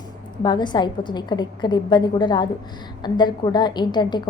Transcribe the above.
బాగా సాగిపోతుంది. ఇక్కడ ఇబ్బంది కూడా రాదు. అందరు కూడా ఏంటంటే.